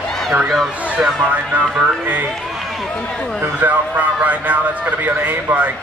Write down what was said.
Here we go, semi number 8. Who's out front right now? That's going to be an A bike.